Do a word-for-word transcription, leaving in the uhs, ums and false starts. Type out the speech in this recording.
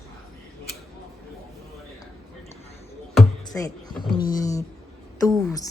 เสร็จมี ตู้